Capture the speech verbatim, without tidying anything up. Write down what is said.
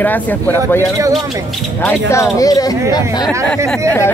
Gracias por apoyar. Gómez. Ahí está, mire. Claro que sí.